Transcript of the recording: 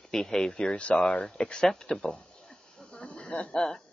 Behaviors are acceptable.